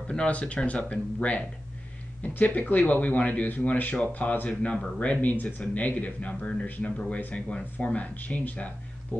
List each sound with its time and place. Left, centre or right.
0.1 s speech: centre